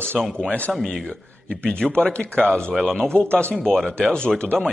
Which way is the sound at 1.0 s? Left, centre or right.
Centre.